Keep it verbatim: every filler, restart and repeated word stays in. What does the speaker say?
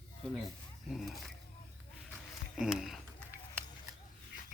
শুনেন। হুম। হুম।